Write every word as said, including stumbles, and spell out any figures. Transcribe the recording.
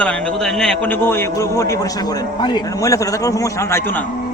কোথায় না এখন গোবর দিয়ে পরিষ্কার করেন। ময়লা চলে থাকলে সমস্যা যাইতো না।